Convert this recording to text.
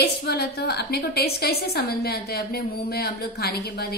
Test बोला तो अपने को टेस्ट कैसे समझ में आता है? अपने मुंह में हम लोग खाने के बाद।